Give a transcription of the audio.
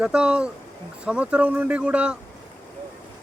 గత సంవత్సరం నుండి కూడా.